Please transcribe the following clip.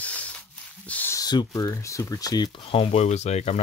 Super, super cheap. Homeboy was like, I'm not